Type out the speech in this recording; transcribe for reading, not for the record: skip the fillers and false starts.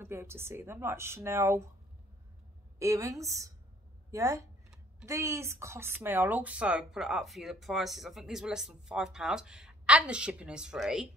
Be able to see them, like Chanel earrings. Yeah, these cost me, I'll also put it up for you, the prices. I think these were less than £5 and the shipping is free.